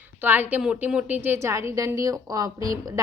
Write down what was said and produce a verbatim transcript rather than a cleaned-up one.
તો આ રીતે મોટી મોટી જે જાડી દંડી આપણી.